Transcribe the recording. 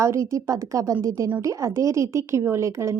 ಯಾವ ರೀತಿ ಪದಕ ಬಂದಿದೆ ನೋಡಿ, ಅದೇ ರೀತಿ ಕಿವಿಯೋಲೆಗಳನ್ನು.